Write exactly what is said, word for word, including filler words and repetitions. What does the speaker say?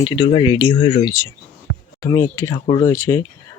Durga ready হয়ে রয়েছে। প্রথমে একটি ঠাকুর রয়েছে।